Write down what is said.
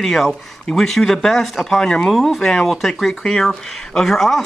Video. We wish you the best upon your move, and we'll take great care of your